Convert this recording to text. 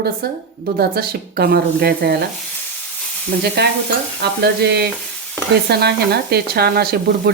थोडंसं दुधाचा शिपका मारून घ्यायचा याला. म्हणजे काय होतं, आपलं जे बेसन आहे ना ते छान असे बुडबुडे.